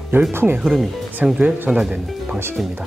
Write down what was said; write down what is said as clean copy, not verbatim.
열풍의 흐름이 생두에 전달되는 방식입니다.